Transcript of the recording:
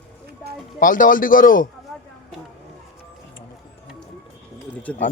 পাল্টা পাল্টি করো।